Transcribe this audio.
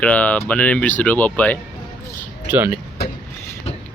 ఇక్కడ బండి నింపిస్తారు బొప్పాయి. చూడండి.